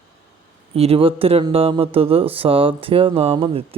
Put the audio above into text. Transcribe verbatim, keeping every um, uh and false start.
ഇരുപത്തിരണ്ടാമത്തത് സാധ്യനാമനിത്യം.